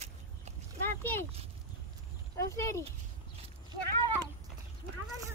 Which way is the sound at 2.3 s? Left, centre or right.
Centre.